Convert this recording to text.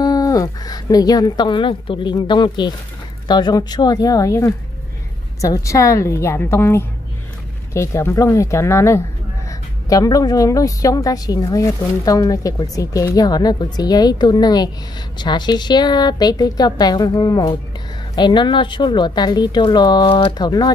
Nws yog ntoo na, tus li ntoo ces tos zoo tshuaj thiab yeej txawv tshaj lwm yam ntoo li. Ces cov nplooj yog cov no na. Cov nplooj zoo li nplooj xyoob tab sis nws ho yog tus ntoo no ces kuv txiv tias yog na, kuv txiv yog ib tug neeg tshav siab siab, peb twb coj pais hoo hoo maum es noj noj tshuaj luam tas li rau los thaum noj.